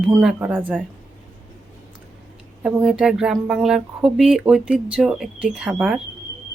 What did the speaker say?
ভুনা করা যায় এবং এটা গ্রাম বাংলার খুবই ঐতিহ্য একটি খাবার।